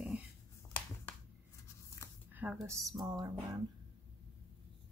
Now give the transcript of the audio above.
I have this smaller one.